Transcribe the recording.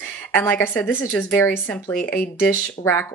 And like I said, this is just very simply a dish rack.